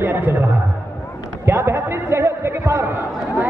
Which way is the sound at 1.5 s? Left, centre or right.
Right.